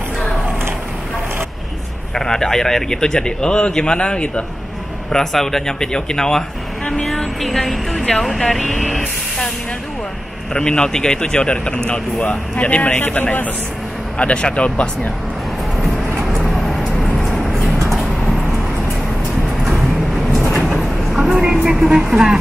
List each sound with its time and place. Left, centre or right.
2.1 s speech: centre
5.1 s speech: centre
6.9 s a sound: centre
7.4 s speech: centre
10.5 s a man's voice: centre
16.3 s vehicle: centre
20.6 s vehicle: centre